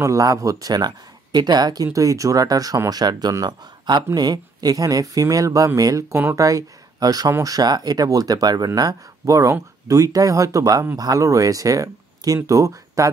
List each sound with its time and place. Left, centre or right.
0.0 s speech: right
1.9 s speech: right
2.9 s speech: right
9.2 s speech: right